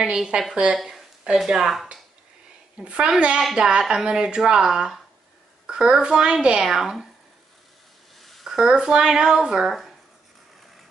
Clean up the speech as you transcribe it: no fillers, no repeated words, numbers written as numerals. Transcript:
Underneath I put a dot. And from that dot I'm going to draw curved line down, curved line over,